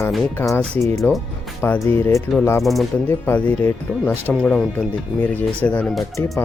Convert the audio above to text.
కానీ కాశీలో 10 రేట్లు లాభం ఉంటుంది, 10 రేట్లు నష్టం కూడా ఉంటుంది. మీరు చేసేదాన్ని బట్టి.